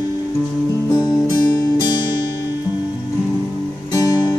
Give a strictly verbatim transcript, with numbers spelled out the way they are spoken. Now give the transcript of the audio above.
(no speech)